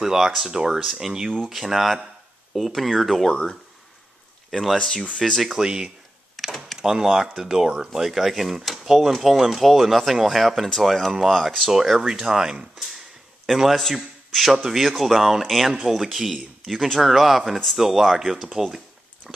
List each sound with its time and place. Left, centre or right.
0.0 s speech: centre
1.5 s speech: centre
3.3 s speech: centre
4.5 s speech: centre
5.5 s speech: centre
6.3 s a sound: centre
6.8 s speech: centre
11.7 s speech: centre
12.7 s a sound: centre
13.5 s a man's voice: centre